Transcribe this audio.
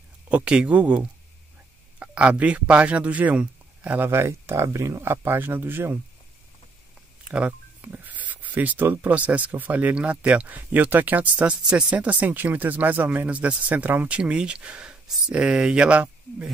Ok, Google, abrir página do G1. Ela vai estar abrindo a página do G1. Ela fez todo o processo que eu falei ali na tela. E eu tô aqui a uma distância de 60 centímetros mais ou menos dessa central multimídia. E ela